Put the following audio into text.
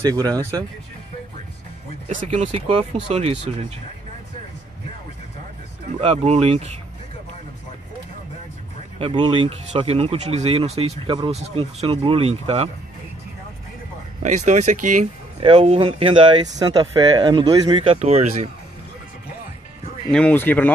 Segurança. Esse aqui eu não sei qual é a função disso, gente. Ah, Blue Link. É Blue Link, só que eu nunca utilizei, não sei explicar pra vocês como funciona o Blue Link, tá? Mas então esse aqui é o Hyundai Santa Fe ano 2014. Nenhuma musiquinha pra nós.